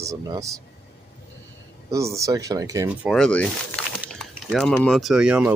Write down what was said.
Is a mess. This is the section I came for, the Yamamotoyama